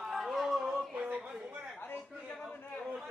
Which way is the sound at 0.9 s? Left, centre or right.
Right.